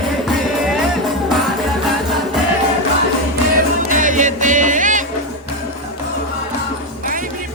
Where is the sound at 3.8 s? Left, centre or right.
Centre.